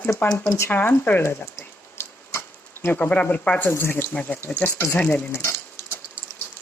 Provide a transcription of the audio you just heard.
आपलं पान पण छान तळलं जाते. हो का, बराबर पाचच झालेत माझ्याकडे, जास्त झालेले नाही.